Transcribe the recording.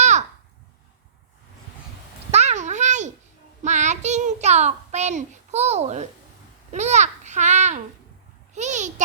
ตั้งให้หมาจิ้งจอกเป็นผู้ เลือกทาง ที่จะ